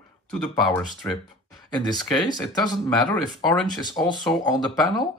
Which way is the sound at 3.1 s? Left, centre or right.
Centre.